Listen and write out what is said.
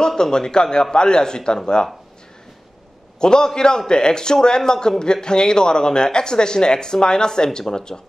넣었던 거니까 내가 빨리 할 수 있다는 거야. 고등학교 1학년 때 x축으로 m만큼 평행이동하라고 하면 x 대신에 x-m 집어넣었죠.